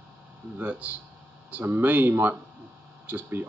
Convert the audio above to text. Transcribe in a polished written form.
that to me might just be